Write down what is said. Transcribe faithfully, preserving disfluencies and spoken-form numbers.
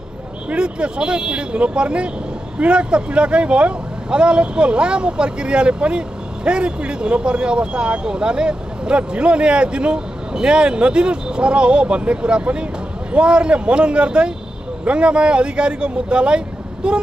पीडितले सधैँ पीडित हुनुपर्ने, पीडक त पीडकै भयो, अदालतको लामो प्रक्रियाले पनि फेरि पीडित हुनुपर्ने अवस्था आएको हुनाले र ढिलो न्याय दिनु न्याय नदिनु सरह हो भन्ने कुरा पनि उहाँहरूले मनन गर्दै गङ्गामाया अधिकारीको मुद्दालाई तुरन्त।